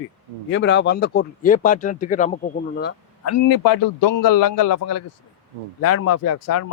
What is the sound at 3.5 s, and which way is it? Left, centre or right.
A man's voice, left.